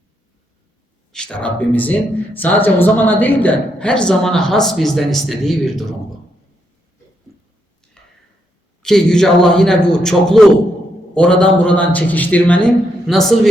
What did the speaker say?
İşte Rabbimizin sadece o zamana değil de her zamana has bizden istediği bir durum bu. Ki Yüce Allah yine bu çoklu oradan buradan çekiştirmenin nasıl bir